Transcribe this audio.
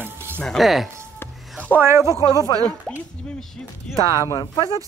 Não. É. Ó, eu vou fazer uma pista de BMX aqui, ó. Tá, mano. Faz uma